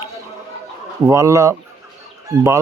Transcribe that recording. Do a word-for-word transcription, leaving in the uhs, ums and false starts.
వాళ్ళ బాధ.